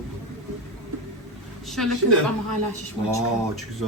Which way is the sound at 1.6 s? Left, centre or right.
Centre.